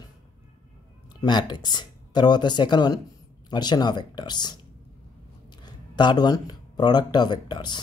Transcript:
Matrix. తర్వాత second one addition of vectors, third one product of vectors.